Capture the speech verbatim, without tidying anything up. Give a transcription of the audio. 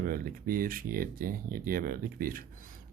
Böldük bir, yedi, yediye böldük bir.